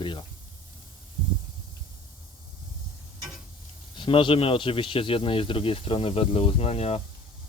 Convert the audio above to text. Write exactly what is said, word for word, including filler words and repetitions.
Grilla. Smażymy oczywiście z jednej i z drugiej strony wedle uznania.